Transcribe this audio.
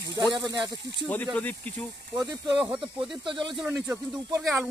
বোঝা যাবে না এত কিছু। প্রদীপ কিছু, প্রদীপ তো হয়তো, প্রদীপ তো জ্বলেছিল নিচে, কিন্তু উপরে আগুন।